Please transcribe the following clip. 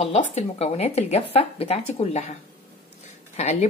خلصت المكونات الجافة بتاعتي كلها، هقلبهم.